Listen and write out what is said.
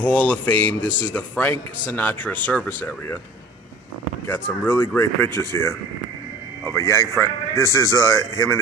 Hall of Fame. This is the Frank Sinatra service area. Got some really great pictures here of a young Frank. This is him and